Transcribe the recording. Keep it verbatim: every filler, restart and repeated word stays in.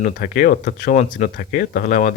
থাকে, অর্থাৎ সমান চিহ্ন থাকে, তাহলে আমাদের।